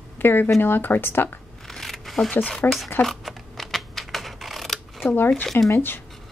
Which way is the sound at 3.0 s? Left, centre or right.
Centre.